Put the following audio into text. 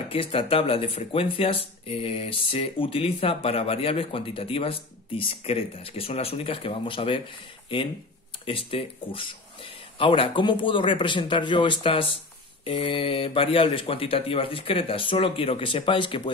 Que esta tabla de frecuencias se utiliza para variables cuantitativas discretas, que son las únicas que vamos a ver en este curso. Ahora, ¿cómo puedo representar yo estas variables cuantitativas discretas? Solo quiero que sepáis que puede